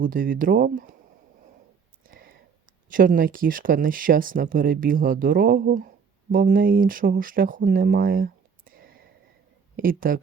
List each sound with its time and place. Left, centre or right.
0.0 s speech: right
2.0 s a sound: right
2.9 s speech: right